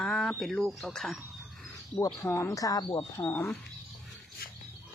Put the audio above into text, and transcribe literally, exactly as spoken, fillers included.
เป็นลูกแล้วค่ะ บวบหอมค่ะ บวบหอม